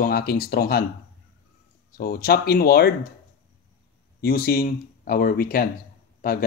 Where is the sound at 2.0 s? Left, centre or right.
Left.